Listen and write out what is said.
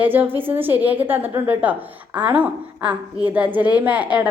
ഓഫീസിൽ നിന്ന് ശരിയാക്കി തന്നിട്ടുണ്ട് കേട്ടോ. ആണോ? ആ, ഗീതാഞ്ജലി.